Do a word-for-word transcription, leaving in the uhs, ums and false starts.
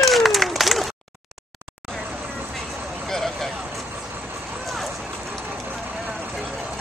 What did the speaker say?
Good, okay.